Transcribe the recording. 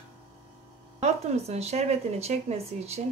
Tatlımızın şerbetini çekmesi için.